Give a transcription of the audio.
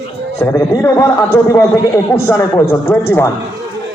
সেখান থেকে 3 ওভার 18টি বল থেকে 21 রানের প্রয়োজন, 21।